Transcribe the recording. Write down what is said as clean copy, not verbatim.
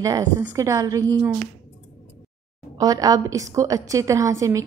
Essence के डाल रही हूँ और अब इसको अच्छी तरह से मिक्स।